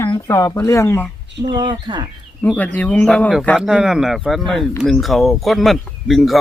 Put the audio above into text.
ยังสอบเรื่องบ่ บ่ค่ะ หนูก็สิวง ฝันก็ฝันเท่านั้นน่ะฝันว่าหนึ่งเขาก้นมันดึงเขา